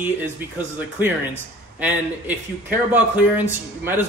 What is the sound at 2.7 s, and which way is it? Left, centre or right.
A man's voice, centre.